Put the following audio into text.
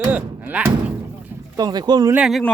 อ นั่นละ ต้องใส่ความรุนแรงจักหน่อย